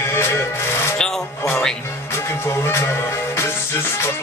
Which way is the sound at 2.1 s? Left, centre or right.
Left.